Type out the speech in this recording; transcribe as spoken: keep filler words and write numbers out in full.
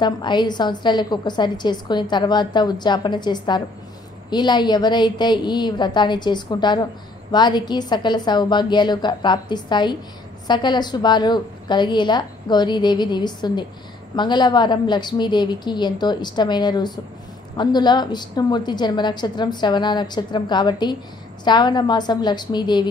ఐదు సంవత్సరాలకు ఒకసారి చేసుకుని తర్వాత ఉద్యాపన చేస్తారు. ఇలా ఎవరైతే ఈ వ్రతాన్ని చేసుకుంటారో వారికి సకల సౌభాగ్యాలు ప్రాప్తిస్తాయి, సకల శుభాలు కలిగేలా గౌరీదేవి దీవిస్తుంది. మంగళవారం లక్ష్మీదేవికి ఎంతో ఇష్టమైన రోజు. అందులో విష్ణుమూర్తి జన్మ నక్షత్రం శ్రవణ నక్షత్రం కాబట్టి శ్రావణ మాసం లక్ష్మీదేవి.